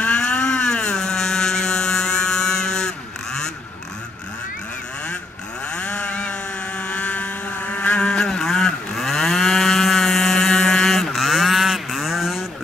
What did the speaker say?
(no speech)